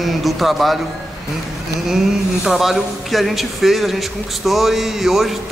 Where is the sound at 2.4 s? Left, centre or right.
Centre.